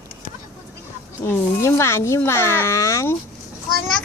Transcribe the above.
ยิ้มหวานยิ้มหวาน คนนะ